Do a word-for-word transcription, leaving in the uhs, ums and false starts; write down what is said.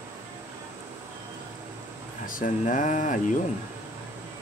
Asan na? Ayun.